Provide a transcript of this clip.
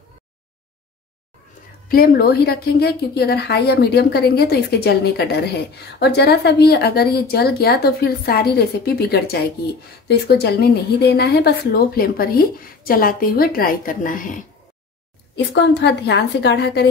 Flame low ही रखेंगे क्योंकि अगर हाई या मीडियम करेंगे तो इसके जलने का डर है और जरा सा भी अगर ये जल गया तो फिर सारी रेसिपी बिगड़ जाएगी। तो इसको जलने नहीं देना है, बस लो फ्लेम पर ही चलाते हुए ड्राई करना है। इसको हम थोड़ा ध्यान से गाढ़ा करेंगे।